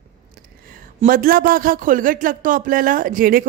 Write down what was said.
मधला भाग हा खोलगट लागतो आपल्याला, जेणेकरून.